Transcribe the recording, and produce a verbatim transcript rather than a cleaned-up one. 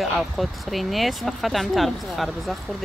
Авқотхӯрӣ нест, фақат ҳами тарбуза харбуза хӯрдем.